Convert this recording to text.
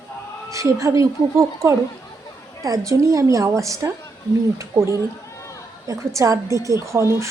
সেভাবে উপভোগ করো, তার জন্যই আমি আওয়াজটা মিউট করিনি। দেখো চারদিকে ঘন।